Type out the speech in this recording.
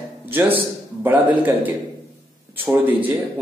Just बड़ा दिल करके छोड़ दीजिए।